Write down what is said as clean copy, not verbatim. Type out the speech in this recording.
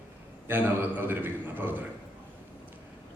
ഞാൻ അവതരിപ്പിക്കുന്ന പവിത്രൻ.